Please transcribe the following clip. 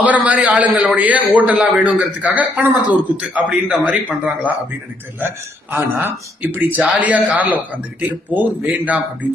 அவரை மாதிரி ஆளுங்களுடைய ஓட்டெல்லாம் வேணுங்கிறதுக்காக பனைமரத்துல ஒரு குத்து அப்படின்ற மாதிரி பண்றாங்களா அப்படின்னு எனக்கு தெரியல. ஆனா இப்படி ஜாலியா கார்ல உட்காந்துக்கிட்டு போர் வேண்டாம் அப்படின்னு.